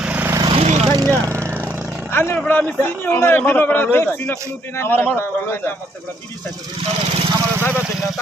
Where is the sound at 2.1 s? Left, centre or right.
Left.